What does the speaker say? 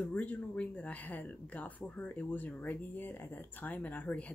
The original ring that I had got for her, it wasn't ready yet at that time, and I already had